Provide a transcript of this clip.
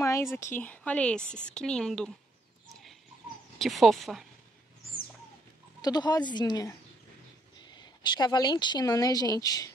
Mais aqui. Olha esses, que lindo. Que fofa. Tudo rosinha. Acho que é a Valentina, né, gente?